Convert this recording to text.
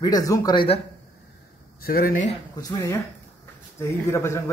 Video zoom करा इधर, शिगर नहीं है, कुछ भी नहीं है। जय वीर बजरंग।